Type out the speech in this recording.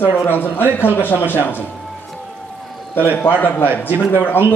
आउँछन्, अनेक खालका समस्या आउँछन्। त्यसलाई part of life, जीवनको एउटा अङ्ग।